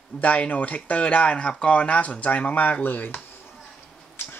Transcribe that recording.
Dino Tector ได้นะครับ ก็น่าสนใจมาก ๆ เลย